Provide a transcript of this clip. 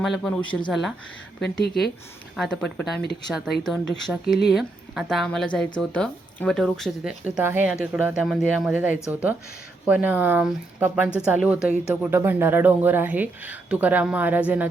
आम्हाला पण उशीर झाला, पण ठीक आहे. आता पटपट आम्ही रिक्षा, आता इथून रिक्षा केली आहे. आता आम्हाला जायचं होतं वटवृक्ष तिथे तिथं आहे ना, तिकडं त्या मंदिरामध्ये जायचं होतं. पण पप्पांचं चालू होतं, इथं कुठं भंडारा डोंगर आहे, तुकाराम महाराज आहे ना.